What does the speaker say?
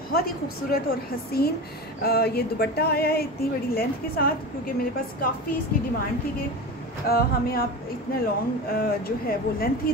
बहुत ही खूबसूरत और हसीन ये दुपट्टा आया है इतनी बड़ी लेंथ के साथ, क्योंकि मेरे पास काफ़ी इसकी डिमांड थी कि हमें आप इतना लॉन्ग जो है वो लेंथ ही।